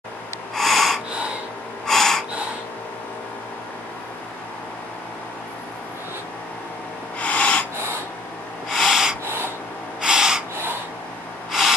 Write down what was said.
(no speech)